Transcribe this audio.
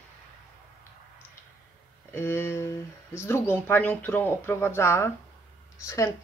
Z drugą panią, którą oprowadzała, z